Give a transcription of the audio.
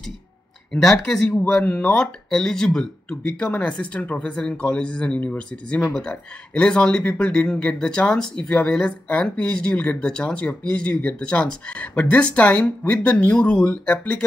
In that case, you were not eligible to become an assistant professor in colleges and universities. Remember that. LS only people didn't get the chance. If you have LS and PhD, you'll get the chance. You have PhD, you get the chance. But this time, with the new rule applicable